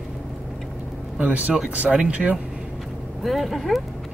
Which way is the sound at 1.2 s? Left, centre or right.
Right.